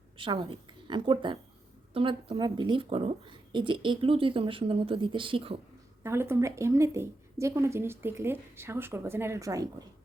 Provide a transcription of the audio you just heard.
স্বাভাবিক, আমি করতে পারবো। তোমরা বিলিভ করো, এই যে এগুলো যদি তোমরা সুন্দর মতো দিতে শিখো, তাহলে তোমরা এমনিতেই যে কোনো জিনিস দেখলে সাহস করবে যে না, এটা ড্রয়িং করি।